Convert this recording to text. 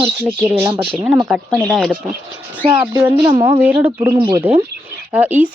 ஒரு சில கீரையெல்லாம் பார்த்திங்கன்னா நம்ம கட் பண்ணி தான் எடுப்போம். ஸோ அப்படி வந்து நம்ம வேரோடு பிடுங்கும்போது.